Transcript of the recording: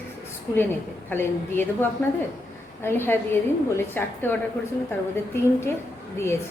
স্কুলে নেবে, তাহলে দিয়ে দেবো আপনাদের? আমি হ্যাঁ দিয়ে দিন বলে 4টে অর্ডার করেছিল, তার মধ্যে 3টে দিয়েছে।